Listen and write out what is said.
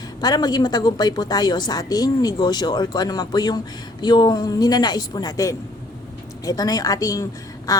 Para maging matagumpay po tayo sa ating negosyo or kung ano man po yung ninanais po natin. Ito na yung ating